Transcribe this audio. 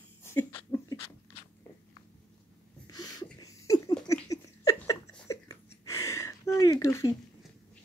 Oh, you're goofy.